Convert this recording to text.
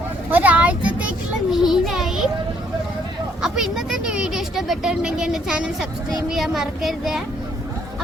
ഒരാഴ്ചത്തേക്കുള്ള മീനായി. അപ്പൊ ഇന്നത്തെ എന്റെ വീഡിയോ ഇഷ്ടപ്പെട്ടിട്ടുണ്ടെങ്കിൽ എന്റെ ചാനൽ സബ്സ്ക്രൈബ് ചെയ്യാൻ മറക്കരുത്.